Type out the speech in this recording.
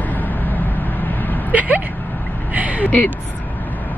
It's